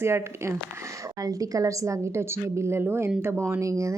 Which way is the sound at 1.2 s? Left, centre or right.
Right.